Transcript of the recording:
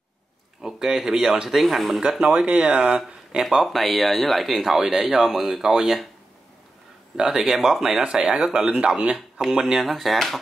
Ok, thì bây giờ mình sẽ tiến hành mình kết nối cái AirPods này với lại cái điện thoại để cho mọi người coi nha. Đó, thì cái AirPods này nó sẽ rất là linh động nha, thông minh nha, nó sẽ